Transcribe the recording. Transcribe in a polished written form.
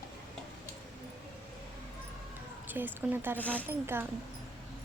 చేసుకున్న తర్వాత ఇంకా.